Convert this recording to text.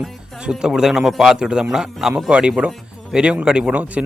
சுத்தப்படுத்தாங்க நம்ம பார்த்துக்கிட்டு இருந்தோம்னா நமக்கும் அடிபடும், பெரியவங்களுக்கும் அடிபடும், சின்ன.